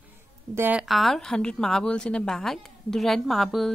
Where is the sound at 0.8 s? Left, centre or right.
Centre.